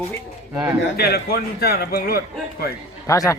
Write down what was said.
ແຕ່ລະຄົนเจ้าน่ะเบิ่งโลด ข่อย ພາຊະ.